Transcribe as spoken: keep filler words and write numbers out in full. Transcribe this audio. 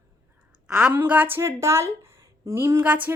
আম গাছের ডাল, নিম গাছের।